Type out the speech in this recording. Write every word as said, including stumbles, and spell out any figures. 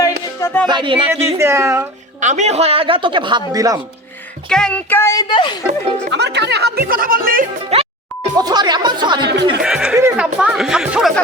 সাথে আমার বিয়ে দাঁড়িয়ে নাকি? দিতে। আমি হয়াগা তোকে ভাত দিলাম। কেঙ্কাই দে। আমার কানে হাত দিয়ে কথা বললি। ও সরি আব্বা, sorry, please please আব্বা, আমি সরে।